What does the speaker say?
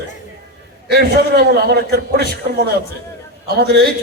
এরশাদের আমলে আমার একটা পরিষ্কার মনে আছে, আমাদের এই।